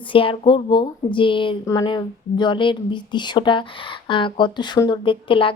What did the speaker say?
Share করব যে মানে জলের দৃশ্যটা কত সুন্দর দেখতে।